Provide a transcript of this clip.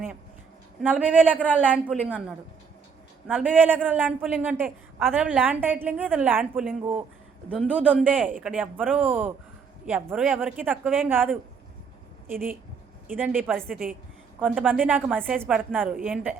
40,000 ఎకరాల land pooling అన్నాడు. 40,000 ఎకరాల ల్యాండ్ పూలింగ్ అంటే అతను ల్యాండ్ టైటిలింగ్, ఇతను ల్యాండ్ పూలింగు, దొందు దొందే. ఇక్కడ ఎవ్వరు ఎవరికి తక్కువేం కాదు. ఇదండి పరిస్థితి. కొంతమంది నాకు మెసేజ్ పెడుతున్నారు, ఏంట.